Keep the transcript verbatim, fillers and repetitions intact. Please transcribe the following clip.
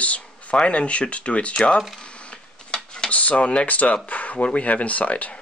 Fine and should do its job. So next up, what we have inside.